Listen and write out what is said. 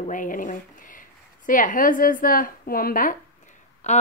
Way anyway. So yeah, hers is the Wombat.